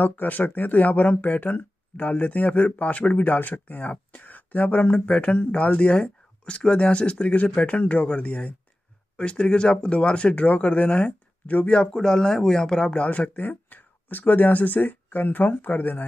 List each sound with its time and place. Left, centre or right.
0.0 s speech: left
0.4 s speech: left
11.8 s speech: centre
13.0 s speech: left